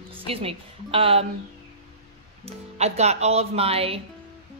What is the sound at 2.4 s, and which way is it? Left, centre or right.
Speech, right.